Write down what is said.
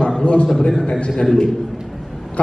Lu harus dapetin attention-nya dulu.